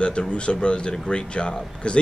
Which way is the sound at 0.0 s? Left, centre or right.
Left.